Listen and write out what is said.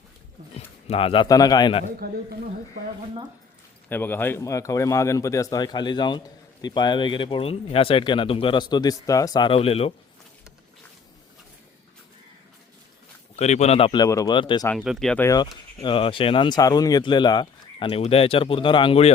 ना जाताना काय नाही. हे बघा, हय खवळे महागणपती असता, हय खाली जाऊन ती पाया वगैरे पडून ह्या साईड करणार तुमका रस्तो दिसता सारवलेलो. करी पण आहेत आपल्याबरोबर, ते सांगतात की आता ह्या शेणान सारून घेतलेला आणि उद्या याच्यावर पूर्ण रांगोळी.